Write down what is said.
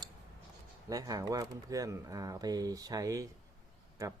และหากว่าเพื่อนๆเอาไปใช้ กับ